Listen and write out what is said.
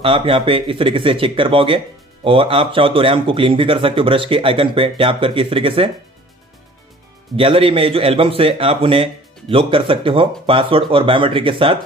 आप यहाँ पे इस तरीके से चेक कर पाओगे। और आप चाहो तो रैम को क्लीन भी कर सकते हो ब्रश के आइकन पे टैप करके इस तरीके से। गैलरी में जो एल्बम्स है आप उन्हें लॉक कर सकते हो पासवर्ड और बायोमेट्रिक के साथ।